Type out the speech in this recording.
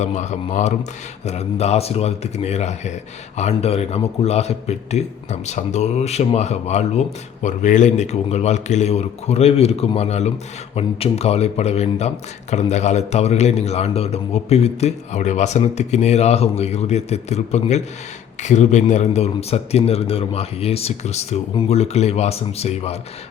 மாறும். அதனால் இந்த ஆசீர்வாதத்துக்கு நேராக ஆண்டவரை நமக்குள்ளாக பெற்று நாம் சந்தோஷமாக வாழ்வோம். ஒரு வேளை இன்றைக்கு உங்கள் வாழ்க்கையிலே ஒரு குறைவு இருக்குமானாலும் ஒன்றும் கவலைப்பட வேண்டாம். கடந்த கால தவறுகளை நீங்கள் ஆண்டவரிடம் ஒப்புவித்து அவருடைய வசனத்துக்கு நேராக உங்கள் இருதயத்தை திருப்புங்கள். கிருபை நிறைந்தவரும் சத்தியம் நிறைந்தவருமாக இயேசு கிறிஸ்து உங்களுக்குள்ளே வாசம் செய்வார்.